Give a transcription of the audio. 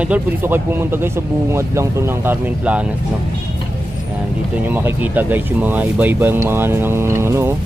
Idol, dito kayo pumunta guys, sa bungad lang to ng Carmen Planas, no. Ayan, dito nyo makikita guys yung mga iba-ibang mga ano ng ano,